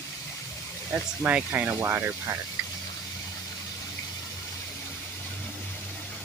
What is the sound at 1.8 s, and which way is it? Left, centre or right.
Speech, right.